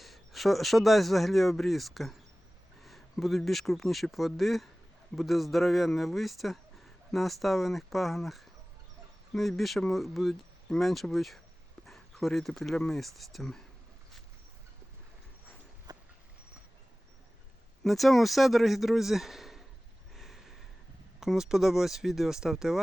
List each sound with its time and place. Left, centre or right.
0.0 s speech: centre
15.9 s vehicle: centre
17.8 s speech: centre
20.1 s a sound: centre
21.2 s speech: centre